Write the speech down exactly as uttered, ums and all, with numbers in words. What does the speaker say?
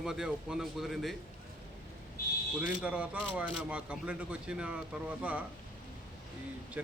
మధ్య ఒప్పందం కుదిరింది. కుదిరిన తర్వాత ఆయన మా కంప్లైంట్కి వచ్చిన తర్వాత ఈ.